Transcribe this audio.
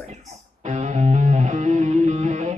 Años.